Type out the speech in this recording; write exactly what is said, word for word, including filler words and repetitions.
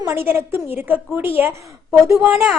மனிதனுக்கும் இருக்கக்கூடிய பொதுவான.